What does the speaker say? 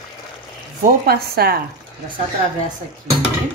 Vou passar nessa travessa aqui.